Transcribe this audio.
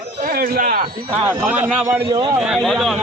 હા, કમાન ના પાડજો.